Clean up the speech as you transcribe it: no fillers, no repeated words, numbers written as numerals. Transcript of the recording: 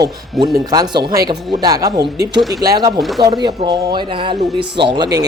หมุนหนึ่งครั้งส่งให้กับฟุกุดะครับผม dribble shoot อีกแล้วครับผมแล้วก็เรียบร้อยนะฮะลูกที่2แล้วไง